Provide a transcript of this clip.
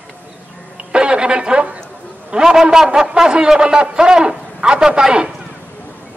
त्यही एग्रिमेन्ट थियो। योभन्दा बदमासी, योभन्दा चरम आतताई।